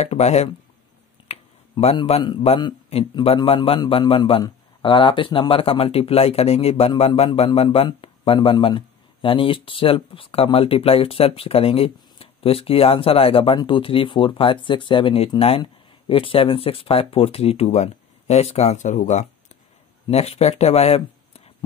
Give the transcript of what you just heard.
Fact bye है 1 1 1 1 1 1 1 1 1। अगर आप इस नंबर का मल्टीप्लाई करेंगे 1 1 1 1 1 1 1 1 1, यानी इस सेल्फ का मल्टीप्लाई इटसेल्फ से करेंगे तो इसकी आंसर आएगा 1 2 3 4 5 6 7 8 9 8 7 6 5 4 3 2 1, यह इसका आंसर होगा। नेक्स्ट फैक्ट है भाई।